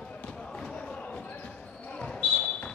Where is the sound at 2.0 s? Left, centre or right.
Left.